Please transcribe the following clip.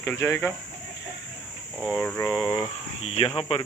निकल जाएगा। और यहाँ पर।